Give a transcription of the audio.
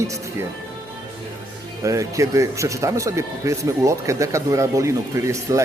Kiedy przeczytamy sobie, powiedzmy, ulotkę Dekadurabolinu, który jest